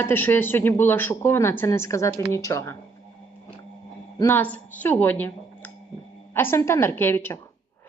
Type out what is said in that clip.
Що я сьогодні була шокована, це не сказати нічого. Нас сьогодні СМТ Наркевичах.